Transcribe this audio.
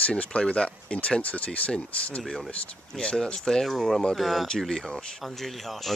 Seen us play with that intensity since, to be honest. Would you say that's fair, or am I being unduly harsh? Unduly harsh.